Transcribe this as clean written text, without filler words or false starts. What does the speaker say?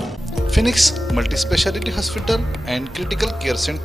Phoenix Multispeciality Hospital and Critical Care Centre.